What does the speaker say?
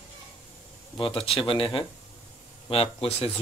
बहुत अच्छे बने हैं। मैं आपको इसे।